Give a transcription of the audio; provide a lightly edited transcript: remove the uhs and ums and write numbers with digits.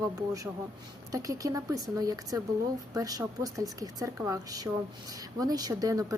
Божого. Так як і написано, як це було в першоапостольських церквах, що вони щоденно